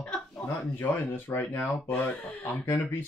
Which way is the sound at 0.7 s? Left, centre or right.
Left.